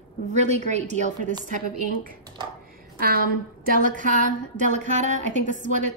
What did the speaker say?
Really great deal for this type of ink. Delicata, I think this is what